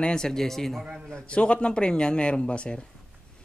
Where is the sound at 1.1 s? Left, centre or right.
Left.